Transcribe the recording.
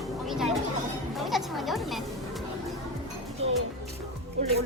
오미자. 오미자청은 여름에. 원래.